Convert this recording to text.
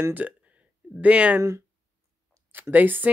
then they sing.